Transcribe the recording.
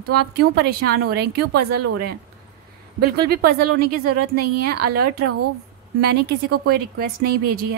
तो आप क्यों परेशान हो रहे हैं, क्यों पजल हो रहे हैं? बिल्कुल भी पजल होने की ज़रूरत नहीं है, अलर्ट रहो। मैंने किसी को कोई रिक्वेस्ट नहीं भेजी है।